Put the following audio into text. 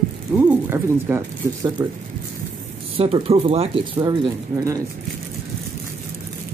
Ooh, everything's got the separate prophylactics for everything. Very nice.